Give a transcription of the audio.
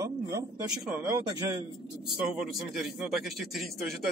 Jo, to je všechno, jo, takže z toho úvodu, co jsem chtěl říct, no tak ještě chci říct to, že to je